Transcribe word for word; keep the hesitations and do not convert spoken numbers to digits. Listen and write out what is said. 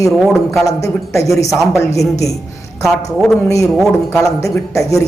நீரோடும் கலந்து விட்ட எரி சாம்பல் எங்கே? காற்றோடும் நீரோடும் கலந்து விட்ட எரி.